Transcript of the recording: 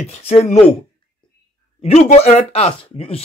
Say no. You go rent house.